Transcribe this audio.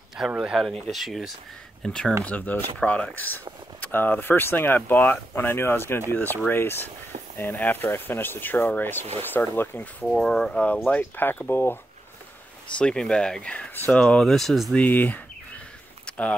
I haven't really had any issues in terms of those products. The first thing I bought when I knew I was going to do this race and after I finished the trail race was I started looking for a light packable sleeping bag. So this is the